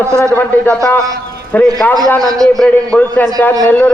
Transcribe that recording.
వస్తున్నటువంటి జత Shri Kavya Nandi breeding bull centre Nellore.